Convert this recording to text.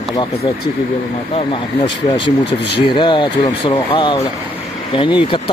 باقي فيها ال ticket ديال المطار، ما عرفناش فيها شي متفجرات ولا مسروقه ولا يعني.